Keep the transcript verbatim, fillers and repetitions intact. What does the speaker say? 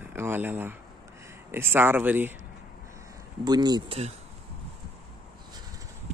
Olha lá. Essa árvore bonita.